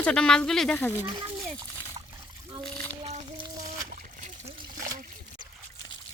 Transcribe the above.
ছোট মাছগুলি দেখা যাবে।